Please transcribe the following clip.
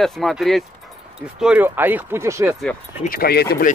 Смотреть историю о их путешествиях. Сучка, я тебе, блядь.